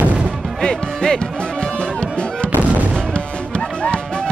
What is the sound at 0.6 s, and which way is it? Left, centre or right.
Music, centre.